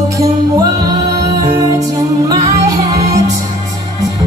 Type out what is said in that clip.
Words in my head.